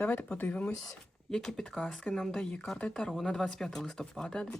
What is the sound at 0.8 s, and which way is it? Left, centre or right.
Speech, centre.